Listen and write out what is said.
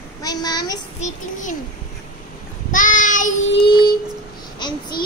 My mom is feeding him. Bye! And see.